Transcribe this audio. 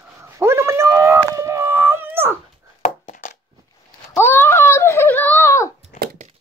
Oh no, no, no, no. Oh, no.